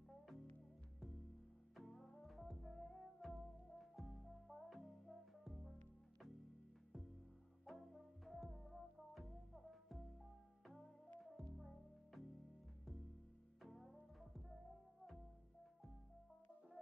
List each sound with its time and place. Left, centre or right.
1.8 s music: centre
7.6 s music: centre
11.1 s music: centre
13.6 s music: centre